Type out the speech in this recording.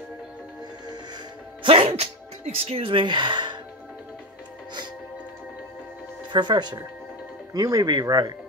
Excuse me. Professor, you may be right.